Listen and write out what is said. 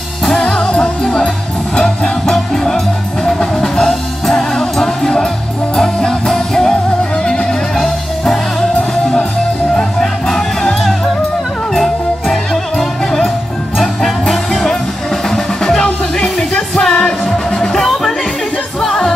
Uptown funk you up, uptown funk you up, uptown funk you up, uptown funk you up, uptown funk you up, uptown funk you up, uptown funk you up, uptown funk you up. Don't believe me, just watch. Don't believe me, just watch.